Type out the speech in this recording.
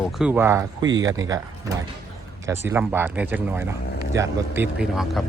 คือว่าคุยกันนี่ก็ห่วย ก็สิลำบากเนี่ยจักหน่อยเนาะญาติรถติดพี่น้องครับ